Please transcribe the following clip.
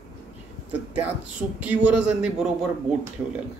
तर त्या चुकीवरच त्यांनी बरोबर बोट ठेवलेलं आहे.